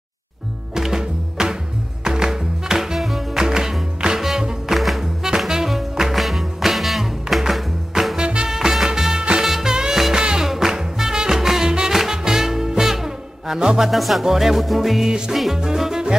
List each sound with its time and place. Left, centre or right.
0.7 s music: centre
3.3 s music: centre
4.7 s music: centre
5.0 s music: centre
7.9 s swing music: centre
8.2 s music: right
13.8 s music: centre